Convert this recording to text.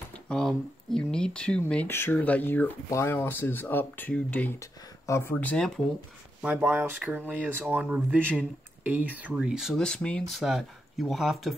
You need to make sure that your BIOS is up to date. For example, my BIOS currently is on revision A3. So this means that you will have to